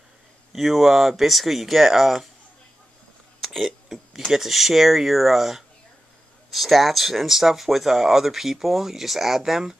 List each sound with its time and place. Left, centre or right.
0.5 s speech: centre
3.4 s a sound: centre
4.3 s speech: centre